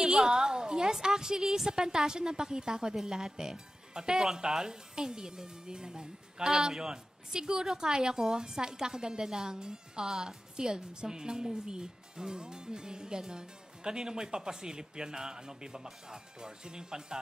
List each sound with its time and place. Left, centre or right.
0.0 s a woman's voice: centre